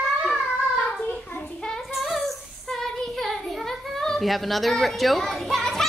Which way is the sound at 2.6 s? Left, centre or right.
Centre.